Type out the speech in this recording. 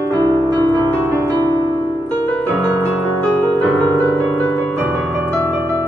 (no speech)